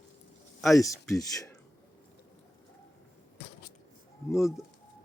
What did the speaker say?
Ice Peach. Ну,